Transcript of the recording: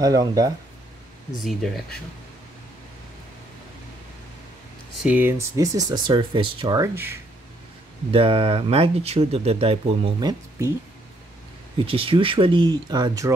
Along the z direction. Since this is a surface charge, the magnitude of the dipole moment, P, which is usually